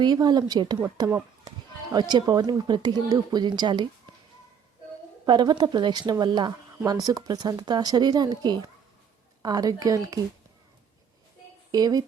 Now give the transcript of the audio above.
శ్రీవాలం చేయటం ఉత్తమం. వచ్చే పౌర్ణమి ప్రతి హిందువు పూజించాలి. పర్వత ప్రదక్షిణ వల్ల మనసుకు ప్రశాంతత, శరీరానికి ఆరోగ్యానికి ఏవైతే.